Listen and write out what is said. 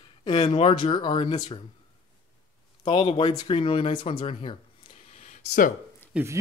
And larger are in this room. All the widescreen, really nice ones are in here. So if